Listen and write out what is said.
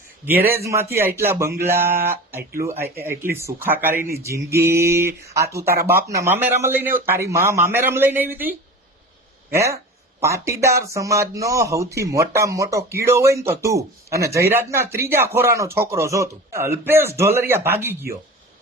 ગેરેજમાંથી આટલા બંગલા, એટલી સુખાકારીની જિંદગી, આ તું તારા બાપના મામેરામાં લઈને આવ્યો? તારી માં મામેરામાં લઈને આવી હતી? હે, પાટીદાર સમાજનો સૌથી મોટામાં મોટો કીડો હોય ને તો તું, અને જયરાજના ત્રીજા ખોરાનો છોકરો છો તું. અલ્પેશ ઢોલરિયા ભાગી ગયો.